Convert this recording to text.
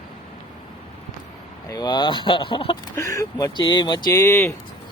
Aywa. Mochi, mochi.